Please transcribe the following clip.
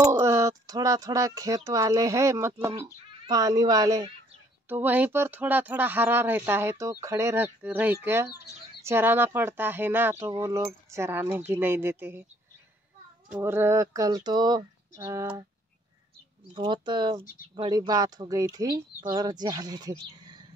थोड़ा थोड़ा खेत वाले हैं, मतलब पानी वाले, तो वहीं पर थोड़ा थोड़ा हरा रहता है, तो खड़े रह कर चराना पड़ता है ना, तो वो लोग चराने भी नहीं देते हैं। और कल तो बहुत बड़ी बात हो गई थी, पर जाने थे।